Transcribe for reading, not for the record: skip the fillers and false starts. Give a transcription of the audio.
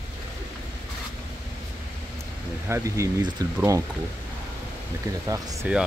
يعني هذه ميزة البرونكو، انك انت تاخذ السيارة.